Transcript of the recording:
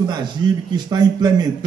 Najib, que está implementando.